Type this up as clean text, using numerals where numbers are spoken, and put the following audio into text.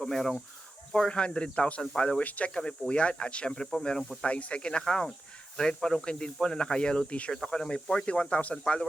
Po merong 400,000 followers. Check kami po yan. At syempre po, meron po tayong second account. Red Parunquin din po na naka-yellow t-shirt ako na may 41,000 followers.